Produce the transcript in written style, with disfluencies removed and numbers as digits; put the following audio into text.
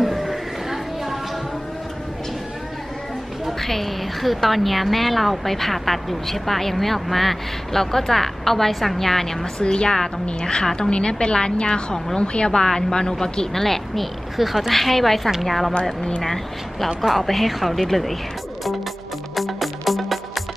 โอเค คือตอนนี้แม่เราไปผ่าตัดอยู่ใช่ปะยังไม่ออกมา เราก็จะเอาใบสั่งยาเนี่ยมาซื้อยาตรงนี้นะคะ ตรงนี้เนี่ยเป็นร้านยาของโรงพยาบาลบาโนบากินั่นแหละ นี่ คือเขาจะให้ใบสั่งยาเรามาแบบนี้นะ เราก็เอาไปให้เขาได้เลย